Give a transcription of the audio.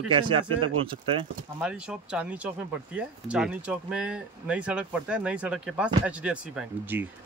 कैसे आपके तक पहुंच सकता है? हमारी शॉप चांदनी चौक में पड़ती है। चांदनी चौक में नई सड़क पड़ता है, नई सड़क के पास HDFC bank. जी।